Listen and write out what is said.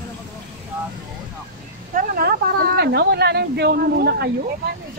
Tara na, para. Halika na, wala nang down muna kayo.